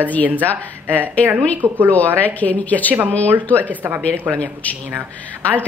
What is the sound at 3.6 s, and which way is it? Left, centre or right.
Speech, right.